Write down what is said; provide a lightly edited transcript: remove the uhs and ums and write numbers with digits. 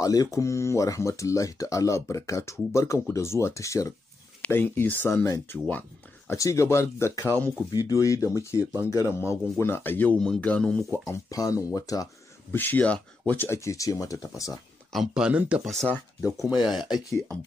Alaikum wa rahmatullahi ta'ala barakatuhu, barkanku da zuwa tashar Ɗan Isa 91. A ci gaba da kawo muku bidiyoyi da muke ɓangaren magunguna, a yau mun gano muku amfanin wata bishiya wacce ake ce mata tafasa. Amfanin tafasa da kuma yaya ake.